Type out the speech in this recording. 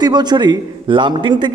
প্রতি বছরই লামডিং থেকে।